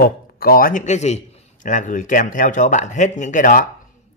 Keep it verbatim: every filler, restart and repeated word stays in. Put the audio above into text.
Hộp có những cái gì là gửi kèm theo cho bạn hết những cái đó.